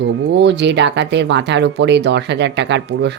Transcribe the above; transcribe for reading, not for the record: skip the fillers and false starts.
তবুও যে ডাকাতের মাথার উপরে 10,000 টাকার পুরস্কার।